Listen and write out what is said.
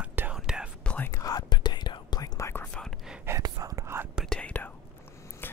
Tone deaf, playing hot potato, playing microphone, headphone, hot potato.